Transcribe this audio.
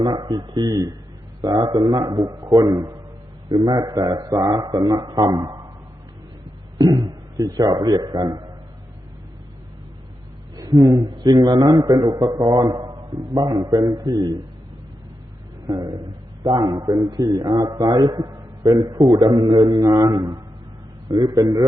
นพิธี ศาสนบุคคล หรือแม้แต่ศาสนธรรม ที่ชอบเรียกกัน สิ่งเหล่านั้นเป็นอุปกรณ์บ้างเป็นที่ ตั้งเป็นที่อาศัยเป็นผู้ดำเนินงาน หรือเป็น